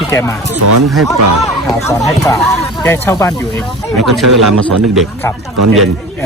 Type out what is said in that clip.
ที่แกมา สอนให้ปราชญ์ สอนให้ปราชญ์แกเช่าบ้านอยู่เอง แล้วก็ใช้เวลามาสอนเด็ก ครับ ๆตอนเย็น